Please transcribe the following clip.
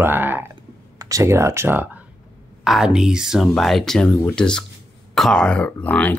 Right. Check it out, y'all. I need somebody to tell me what this car line.